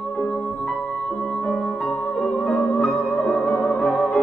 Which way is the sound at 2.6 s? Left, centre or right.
Centre.